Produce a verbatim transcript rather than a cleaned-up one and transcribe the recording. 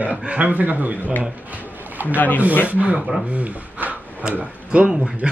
잘못 생각하고 있는 거야. 한 단위 이렇게? 신동이 형 거랑? 달라. 그건 뭐야?